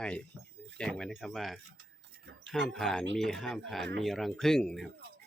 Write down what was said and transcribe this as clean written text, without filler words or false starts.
แจ้งไว้นะครับว่า ห้ามผ่านมีห้ามผ่านมีรังผึ้งนะครับ